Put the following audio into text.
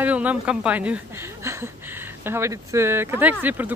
Нам компанию. Говорит, когда я к тебе приду.